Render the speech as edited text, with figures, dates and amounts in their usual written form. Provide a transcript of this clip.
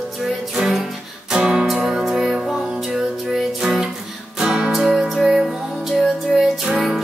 3, drink. 1, 2, 3, 1, 2, 3, drink. 1, 2, 3, 1, 2, 3, drink.